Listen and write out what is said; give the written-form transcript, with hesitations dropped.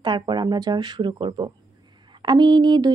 তারপর আমরা যাওয়া শুরু করব। আমি এই নিয়ে 2